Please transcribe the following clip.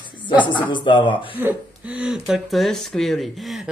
Zase se to stává. Tak to je skvělý.